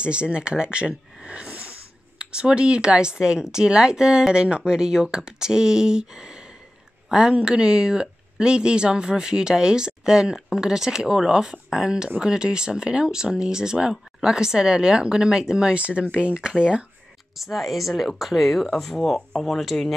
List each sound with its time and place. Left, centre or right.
0.0 s speech: right
17.4 s speech: centre